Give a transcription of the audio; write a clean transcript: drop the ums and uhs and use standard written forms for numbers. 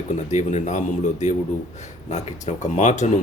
దేవుని నామంలో దేవుడు నాకు ఇచ్చిన ఒక మాటను.